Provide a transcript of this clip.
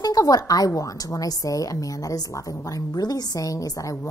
Think of what I want when I say a man that is loving. What I'm really saying is that I